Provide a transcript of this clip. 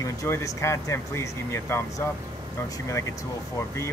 You enjoy this content, please give me a thumbs up. Don't treat me like a 204B.